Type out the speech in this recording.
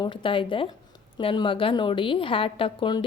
ನೋಡ್ತಾ ಇದ್ದೆ. ನನ್ನ ಮಗ ನೋಡಿ ಹ್ಯಾಟ್ ಹಾಕ್ಕೊಂಡು.